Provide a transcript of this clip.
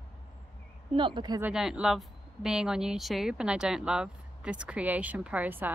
Not because I don't love being on YouTube and I don't love this creation process.